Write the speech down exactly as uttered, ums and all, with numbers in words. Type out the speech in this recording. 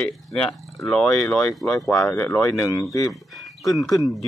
เนี่ยร้อยร้อยร้อยกว่าร้อยหนึ่งที่ขึ้นขึ้น